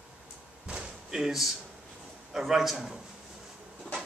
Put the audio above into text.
is a right angle.